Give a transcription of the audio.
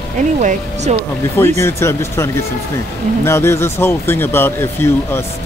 Anyway, so before you get into that, I'm just trying to get some steam. Now, there's this whole thing about if you